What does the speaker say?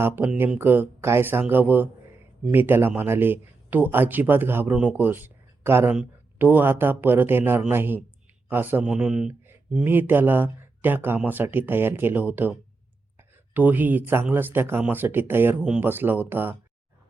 आपण नेमकं काय सांगावं? मी त्याला म्हणाले, तू अजिबात घाबरू नकोस, कारण तो आता परत येणार नाही. असं म्हणून मी त्याला त्या कामासाठी तयार केलं होतं. तोही चांगलाच त्या कामासाठी तयार होऊन बसला होता.